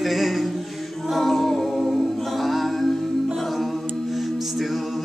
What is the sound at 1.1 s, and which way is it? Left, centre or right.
A capella, centre.